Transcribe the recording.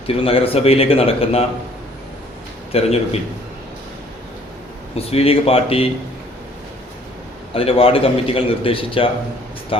തിരൂർ നഗരസഭയിലേക്ക് നടക്കുന്ന തെരഞ്ഞെടുപ്പിൽ മുസ്ലിം league party അതിന്റെ വാർഡ് കമ്മിറ്റികൾ നിർദ്ദേശിച്ച.